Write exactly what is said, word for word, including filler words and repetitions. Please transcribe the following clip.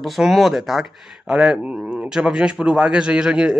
Bo są młode, tak? Ale mm, trzeba wziąć pod uwagę, że jeżeli